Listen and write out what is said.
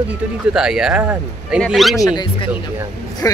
Dito tayo. Yan. Ay, hindi rin eh. Guys, kanina. Yan.